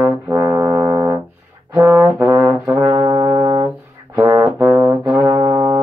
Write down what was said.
(no speech)